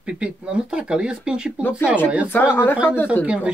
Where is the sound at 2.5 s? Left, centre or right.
Left.